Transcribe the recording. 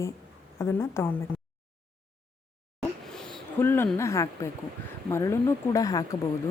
ಅದನ್ನು ತೊಗೊಬೇಕು. ಹುಲ್ಲನ್ನು ಹಾಕಬೇಕು, ಮರಳನ್ನು ಕೂಡ ಹಾಕಬಹುದು.